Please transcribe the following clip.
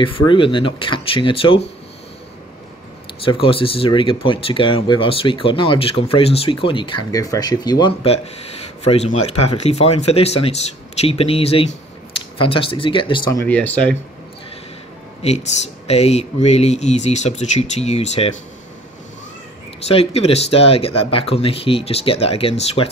Through and they're not catching at all. So of course this is a really good point to go with our sweetcorn. Now I've just gone frozen sweetcorn. You can go fresh if you want, but frozen works perfectly fine for this, and it's cheap and easy. Fantastic to get this time of year. So it's a really easy substitute to use here. So give it a stir, get that back on the heat, just get that again sweating.